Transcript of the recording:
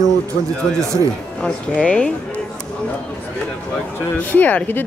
2023. Okay. Here, you did.